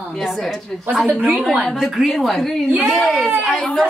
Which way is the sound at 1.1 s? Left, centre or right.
Right.